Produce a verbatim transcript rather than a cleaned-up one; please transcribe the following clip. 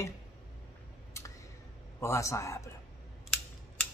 Well, that's not happening.